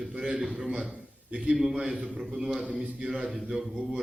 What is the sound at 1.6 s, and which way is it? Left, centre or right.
A man's voice, centre.